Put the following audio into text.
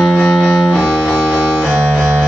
(no speech)